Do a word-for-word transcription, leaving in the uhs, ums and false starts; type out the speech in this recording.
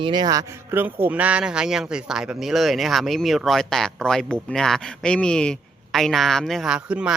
นี้นะคะ เครื่องโคมหน้านะคะยังใสๆแบบนี้เลยนะคะ ไม่มีรอยแตกรอยบุบนะคะ ไม่มีไอน้ำนะคะขึ้นมา